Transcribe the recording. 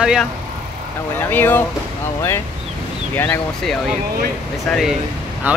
Estamos con el amigo, vamos, Que gana como sea hoy. Pesar.